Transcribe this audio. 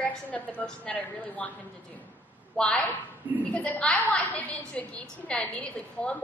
Direction of the motion that I really want him to do. Why? Because if I want him into a guillotine and I immediately pull him